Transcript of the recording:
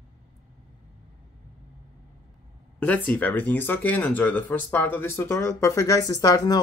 Let's see if everything is okay and enjoy the first part of this tutorial. Perfect guys, it's starting now.